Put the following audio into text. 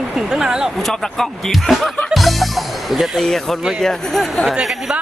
ถึงตั้งนานแล้ว กูชอบตากล้องจริง กูจะตีกับคนเมื่อกี้ ไปเจอกันที่บ้าน